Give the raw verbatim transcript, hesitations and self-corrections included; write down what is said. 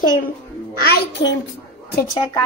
Came, I came to check out.